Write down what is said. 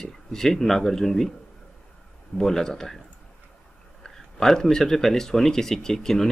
जिसे नागार्जुन भी बोला जाता है। भारत में सबसे पहले सोने के सिक्के किन्होंने